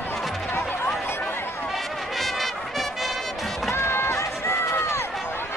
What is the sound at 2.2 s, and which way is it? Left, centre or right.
Brass instrument, centre.